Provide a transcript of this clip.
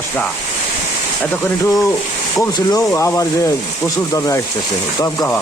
এতক্ষণ একটু কম ছিল, আবার যে প্রচুর দামে আসতেছে দমকা।